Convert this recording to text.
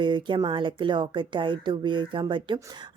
ഉപയോഗിക്കാം, മാലക്ക് ലോക്കറ്റായിട്ട് ഉപയോഗിക്കാൻ പറ്റും.